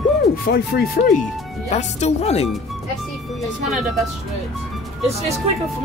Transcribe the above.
Ooh, 533. Yeah. That's still running. SC3. It's one of the best routes. It's quicker for